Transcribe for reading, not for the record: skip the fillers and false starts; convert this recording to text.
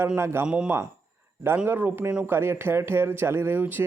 ગામોમાં ડાંગર રોપણીનું કાર્ય ઠેર ઠેર ચાલી રહ્યું છે.